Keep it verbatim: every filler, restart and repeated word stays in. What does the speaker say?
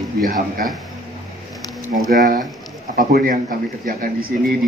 Buya Hamka. Semoga apapun yang kami kerjakan di sini di